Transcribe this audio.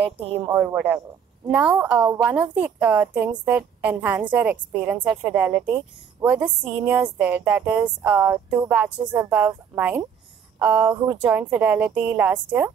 Team or whatever. Now, one of the things that enhanced our experience at Fidelity were the seniors there, that is, two batches above mine, who joined Fidelity last year.